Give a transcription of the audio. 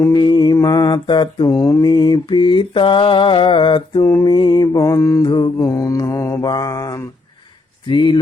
তুমি মাতা তুমি পিতা তুমি বন্ধু গুণবান।